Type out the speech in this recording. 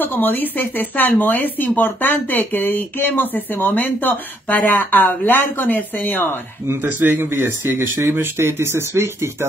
Como dice este salmo, es importante que dediquemos ese momento para hablar con el Señor. Und deswegen, wie es hier geschrieben steht, ist es wichtig, dass